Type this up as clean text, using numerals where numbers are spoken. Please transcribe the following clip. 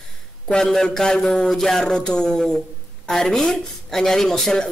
Cuando el caldo ya ha roto a hervir, añadimos el